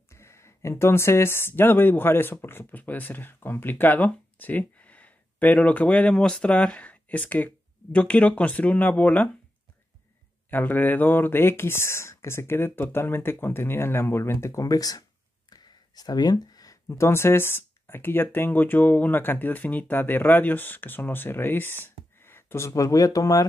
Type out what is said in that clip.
Entonces, ya no voy a dibujar eso porque pues puede ser complicado, ¿sí? Pero lo que voy a demostrar es que yo quiero construir una bola alrededor de X que se quede totalmente contenida en la envolvente convexa. ¿Está bien? Entonces, aquí ya tengo yo una cantidad finita de radios, que son los RIs. Entonces, pues voy a tomar